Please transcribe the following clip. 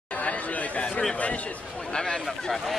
I'm really bad. Three of us. I'm adding up track.